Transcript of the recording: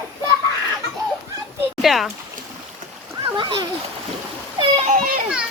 ട്ടാ.